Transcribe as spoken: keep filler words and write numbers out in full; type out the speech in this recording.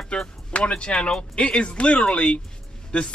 On the channel. It is literally the